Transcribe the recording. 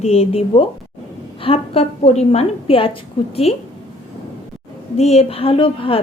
দিয়ে দিব half cup পরিমাণ পেঁয়াজ কুচি। দিয়ে ভালোভাবে।